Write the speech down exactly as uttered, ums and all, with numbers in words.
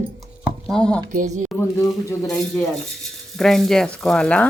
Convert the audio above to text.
ఆహా. కేజీ ముందు కొంచెం గ్రైండ్ చేయాలి. గ్రైండ్ చేసుకోవాలా?